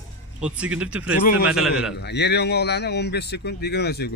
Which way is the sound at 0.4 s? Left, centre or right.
Centre.